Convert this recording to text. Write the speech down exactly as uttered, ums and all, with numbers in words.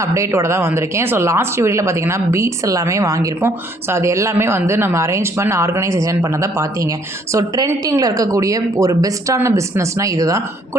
அப்டேட்டோட தான் வந்திருக்கேன். So last வீடியோவில் பார்த்தீங்கன்னா பீட்ஸ் எல்லாமே வாங்கியிருப்போம். ஸோ அது எல்லாமே வந்து நம்ம அரேஞ்ச் பண்ண, ஆர்கனைசேஷன் பண்ணதை பார்த்தீங்க. ஸோ ட்ரெண்டிங்கில் இருக்கக்கூடிய ஒரு பெஸ்ட்டான பிஸ்னஸ்னால் இதுதான்.